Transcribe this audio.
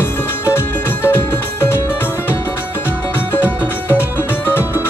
(no speech)